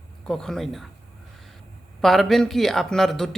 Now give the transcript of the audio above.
কখনোই না। পারবেন কি আপনার দুটি